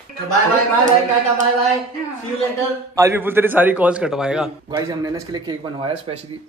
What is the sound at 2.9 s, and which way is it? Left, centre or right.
A man's voice, centre.